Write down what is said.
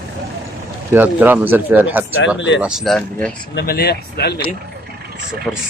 فيها الدرا مازال فيها الحب تبارك الله. سلعه المليح. المليح، سلعه المليح. 0.